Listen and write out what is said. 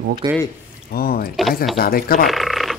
Ok. Rồi, ái già già đây các bạn.